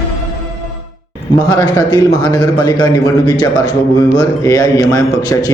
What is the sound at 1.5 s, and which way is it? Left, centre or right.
A man's voice, centre.